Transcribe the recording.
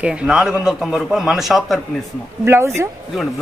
490 రూపాయలు మన షాప్ తరపున ఇస్తున్నాం. బ్లౌజ్. ఇదిగోండి.